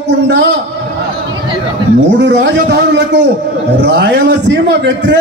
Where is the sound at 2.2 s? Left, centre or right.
Right.